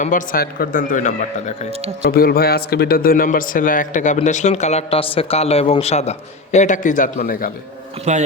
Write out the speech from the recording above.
Number side করে দেন, 2 নাম্বারটা দেখাই। রবিউল ভাই, আজকে ভিডিও 2 নাম্বার ছেলে একটা গাভী নিয়ে আসলেন, কালারটা আসছে কালো এবং সাদা। এটা কি জাত মানে গাভী? ভাই?